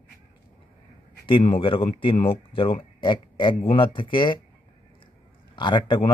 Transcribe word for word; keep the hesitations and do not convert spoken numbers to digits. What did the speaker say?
তিন মুখ, এরকম তিন মুখ, যেরকম এক এক গুণা থেকে আর একটা গুণা।